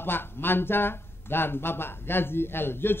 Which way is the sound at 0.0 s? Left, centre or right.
Left.